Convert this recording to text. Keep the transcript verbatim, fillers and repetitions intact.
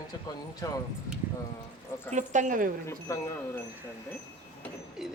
కొంచెం ఆ, ఒక క్లుప్తంగా వివరించండి. క్లుప్తంగా వివరించండి.